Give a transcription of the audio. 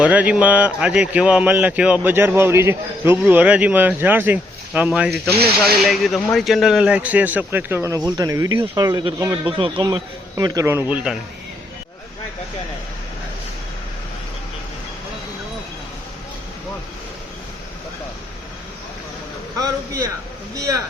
હરાજીમાં આજે કેવા માલના કેવા બજાર ભાવ રહી છે, રૂબરૂ હરાજીમાં જાણશે. આ માહિતી તમને સારી લાગી તો અમારી ચેનલને like, share, subscribe કરવાનું ભૂલતા નહીં. વિડીયો સારો લાગે તો કમેન્ટ બોક્સમાં કમેન્ટ કરવાનું ભૂલતા નહીં. 6 રૂપિયા, 11.